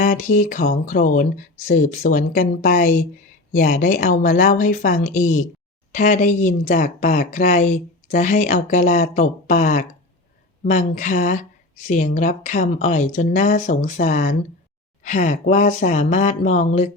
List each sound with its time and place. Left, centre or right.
0.0 s speech: left